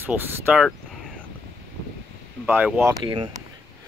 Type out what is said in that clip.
We'll start by walking.